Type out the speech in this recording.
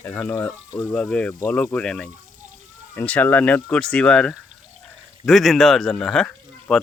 এখনো ওইভাবে বলো করে নাই। ইনশাল্লাহ নিয়ত করছি এবার 2 দিন দেওয়ার জন্য। হ্যাঁ।